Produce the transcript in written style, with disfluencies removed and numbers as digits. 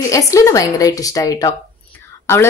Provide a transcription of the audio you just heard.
എസ്ലിന് ഭയങ്കരമായിട്ട് ഇഷ്ടമായി കേട്ടോ. അവള്.